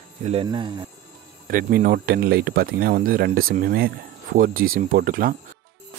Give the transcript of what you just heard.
இதில் என்ன Redmi Note 10 Lite பார்த்திங்கன்னா வந்து ரெண்டு சிம்முமே 4G sim போட்டுக்கலாம்.